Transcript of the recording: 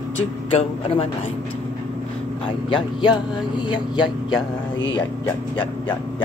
To go out of my mind. Ay, ay, ay, ay, ay, ay, ay, ay, ay, ay.